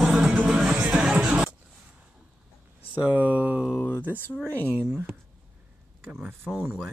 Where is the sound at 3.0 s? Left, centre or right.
Right.